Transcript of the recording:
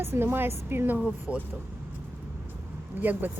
Немає спільного фото. Як би це